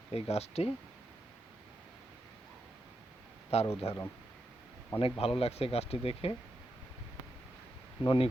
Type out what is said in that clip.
এই গাছটি তার উদাহরণ। অনেক ভালো লাগছে গাছটি দেখে। ননি।